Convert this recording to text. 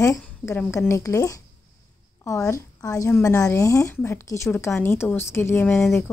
है गरम करने के लिए। और आज हम बना रहे हैं भटकी चुड़कानी। तो उसके लिए मैंने देखो